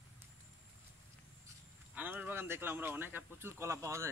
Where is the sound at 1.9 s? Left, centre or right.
Centre.